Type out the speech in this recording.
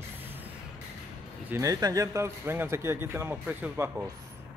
Y si necesitan llantas, vénganse aquí, aquí tenemos precios bajos.